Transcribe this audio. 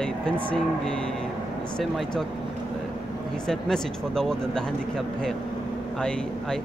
Fencing, he sent my talk. He sent message for the world in the handicap here. I